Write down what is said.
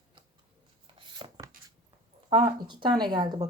Aa, iki tane geldi bak.